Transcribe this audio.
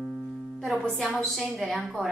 Però possiamo scendere ancora.